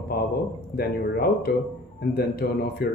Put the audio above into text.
Power, then your router, and then turn off your